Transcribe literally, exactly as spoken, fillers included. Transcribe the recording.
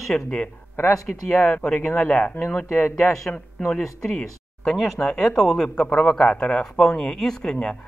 Širdį. Raskit ją originale. Minutė dešimt nulis trys. Конечно, эта улыбка провокатора вполне искренняя.